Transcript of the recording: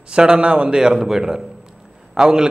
சடனாக வந்து இறந்து போயிடுறாரு. அவங்களுக்கு.